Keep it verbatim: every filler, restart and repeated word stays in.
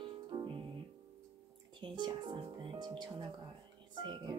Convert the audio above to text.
음, 天下三分 지금 천하가 세 개로.